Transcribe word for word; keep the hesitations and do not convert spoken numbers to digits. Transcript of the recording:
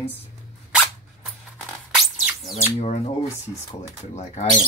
When you're an overseas collector like I am.